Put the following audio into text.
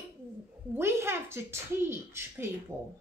We have to teach people.